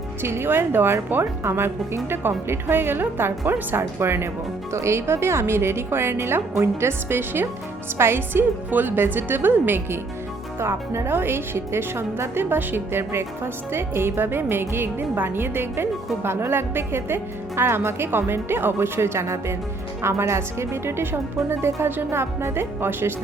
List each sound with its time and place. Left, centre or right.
0.2 s a woman's voice: right
10.6 s a woman's voice: right